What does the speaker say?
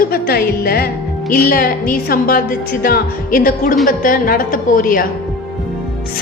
பத்தா இல்ல இல்ல நீ சம்பாதிச்சுதான் இந்த குடும்பத்தை நடத்த போறியா?